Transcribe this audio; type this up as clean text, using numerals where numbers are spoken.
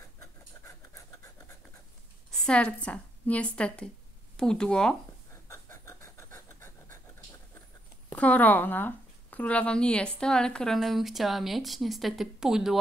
Serce, niestety pudło. Korona. Królową nie jestem, ale koronę bym chciała mieć. Niestety pudło.